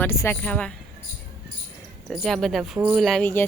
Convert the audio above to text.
મરસા ખાવા. તો જ્યાં બધા ફૂલ આવી ગયા.